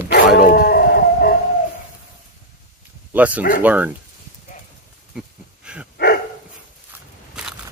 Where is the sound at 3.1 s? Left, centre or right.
Centre.